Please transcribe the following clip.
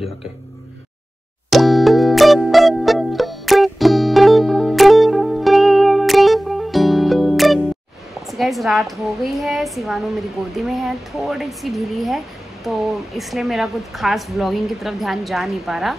जाके। गाइस रात हो गई है, शिवानु मेरी गोदी में है, थोड़ी सी ढीली है तो इसलिए मेरा कुछ खास व्लॉगिंग की तरफ ध्यान जा नहीं पा रहा।